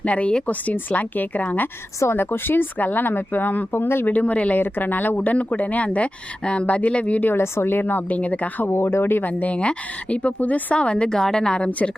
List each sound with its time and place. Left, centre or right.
0.0 s a woman's voice: left
2.1 s speech: left
4.1 s speech: left
7.3 s speech: left
8.1 s a woman's voice: left
8.6 s speech: left
9.2 s speech: left
10.8 s a woman's voice: left